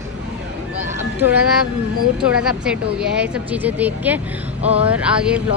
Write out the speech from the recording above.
अब थोड़ा सा मूड थोड़ा सा अपसेट हो गया है ये सब चीज़ें देख के। और आगे व्लॉग।